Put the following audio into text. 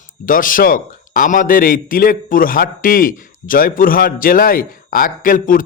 দর্শক, আমাদের এই তিলেকপুর হাটটি জয়পুরহাট জেলায় আক্কেলপুর।